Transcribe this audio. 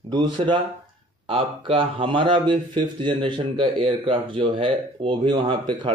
दूसरा, आपका हमारा भी फिफ्थ जनरेशन का एयरक्राफ्ट जो है वो भी वहाँ पे खड़ा।